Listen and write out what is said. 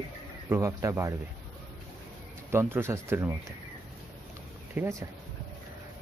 প্রভাবটা বাড়বে তন্ত্রশাস্ত্রের মতে, ঠিক আছে?